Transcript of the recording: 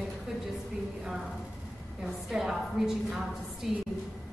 It could just be, staff reaching out to Steve.